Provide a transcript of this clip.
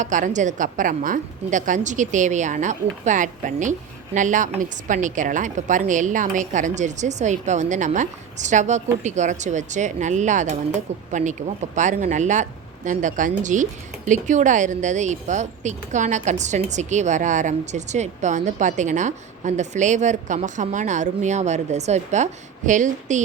கரைஞ்சதுக்கப்புறமா இந்த கஞ்சிக்கு தேவையான உப்பை ஆட் பண்ணி நல்லா மிக்ஸ் பண்ணிக்கிறலாம். இப்போ பாருங்கள், எல்லாமே கரைஞ்சிருச்சு. ஸோ இப்போ வந்து நம்ம ஸ்டவ்வை கூட்டி குறைச்சி வச்சு நல்லா அதை வந்து குக் பண்ணிக்குவோம். இப்போ பாருங்கள், நல்லா அந்த கஞ்சி லிக்யூடாக இருந்தது இப்போ திக்கான கன்சிஸ்டன்சிக்கு வர ஆரம்பிச்சிருச்சு. இப்போ வந்து பார்த்திங்கன்னா அந்த ஃப்ளேவர் கமகமான அருமையாக வருது. ஸோ இப்போ ஹெல்த்தி.